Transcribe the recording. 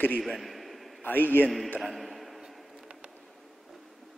Escriben, ahí entran.